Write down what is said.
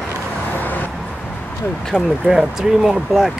I've come to grab three more black